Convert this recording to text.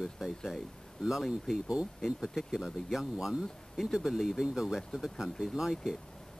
They say, lulling people, in particular the young ones, into believing the rest of the country's like it.